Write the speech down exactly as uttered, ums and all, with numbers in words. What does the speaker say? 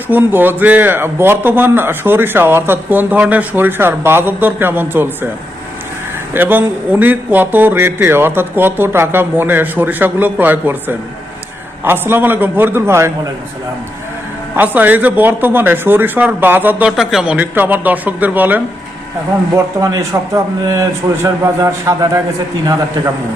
শুনবো যে বর্তমান সরিষা অর্থাৎ কোন ধরনের সরিষার বাজার দর কেমন চলছে এবং উনি কত রেটে অর্থাৎ কত টাকা মনে সরিষাগুলো ক্রয় করছেন। আসসালামু আলাইকুম ফরিদুল ভাই। ওয়ালাইকুম সালাম। আচ্ছা, এই যে বর্তমানে সরিষার বাজার দরটা কেমন একটু আমার দর্শকদের বলেন। এখন বর্তমানে এই সপ্তাহে আপনি সরিষার বাজার সাদাটা গেছে তিন হাজার টাকা মণ।